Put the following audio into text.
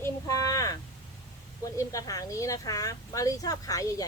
อิมค่ะ กวนอิมกระถางนี้นะคะ มารีชอบขายใหญ่